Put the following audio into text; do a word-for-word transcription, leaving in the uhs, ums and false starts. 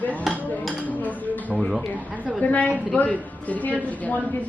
너무 좋아? Can I go steal just one piece?